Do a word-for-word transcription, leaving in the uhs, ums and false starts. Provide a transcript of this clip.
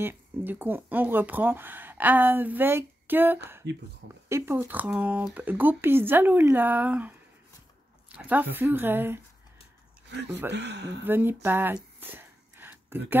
Et du coup, on reprend avec Hippotrampe. Hippotrampe, Goupix Alola, Farfuret, Venipat.